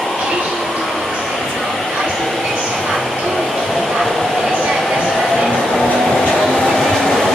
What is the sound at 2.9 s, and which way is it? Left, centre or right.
Music, centre.